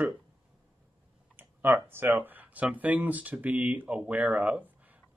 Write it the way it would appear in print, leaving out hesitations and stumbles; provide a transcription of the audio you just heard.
All right, so some things to be aware of.